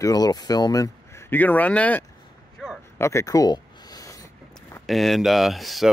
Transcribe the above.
Doing a little filming. You gonna run that? Sure. Okay, cool. And so